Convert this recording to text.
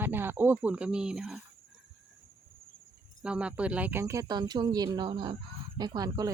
นะคะโอ้ฝุ่นก็มีนะคะ เรามาเปิดไลฟ์กันแค่ตอนช่วงเย็นเนาะนะคะแม่ควานก็เลย